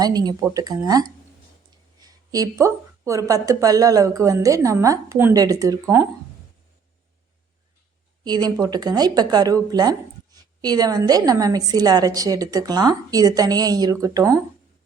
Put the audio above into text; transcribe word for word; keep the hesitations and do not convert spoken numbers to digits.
நீங்கள் போட்டுக்கோங்க. இப்போது ஒரு பத்து பல் அளவுக்கு வந்து நம்ம பூண்டு எடுத்துருக்கோம், இதையும் போட்டுக்கோங்க. இப்போ கருவேப்பிலை இதை வந்து நம்ம மிக்சியில் அரைச்சி எடுத்துக்கலாம். இது தனியாக இருக்கட்டும்.